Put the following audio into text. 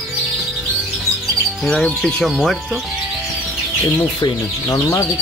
Mira, hay un pichón muerto y muy fino. Normal.